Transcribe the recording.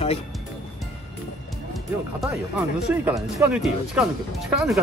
はい。でも硬いよ。うん、薄いからね。力抜いていいよ。力抜く。力抜か。